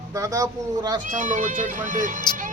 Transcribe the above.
దాదాపు రాష్ట్రంలో వచ్చేటువంటి